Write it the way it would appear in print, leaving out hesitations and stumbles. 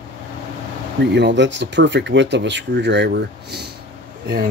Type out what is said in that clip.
You know, that's the perfect width of a screwdriver. And